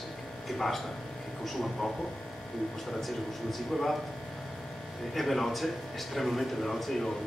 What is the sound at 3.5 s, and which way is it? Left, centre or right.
Speech, centre.